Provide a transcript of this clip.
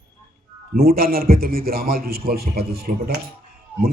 149 గ్రామాలు చూసుకోవాల్సిన పద్ధతి లోపల.